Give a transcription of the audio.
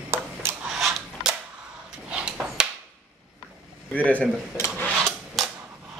Dire center.